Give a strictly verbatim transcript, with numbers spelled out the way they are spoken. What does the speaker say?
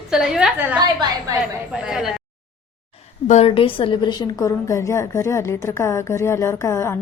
चला, येऊया. Bye bye bye bye bye. Birthday celebration करून घरी घरी आले तर का घरी आल्यावर का.